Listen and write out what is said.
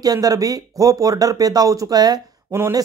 के अंदर भी खौफ और डर पैदा हो चुका है। उन्होंने।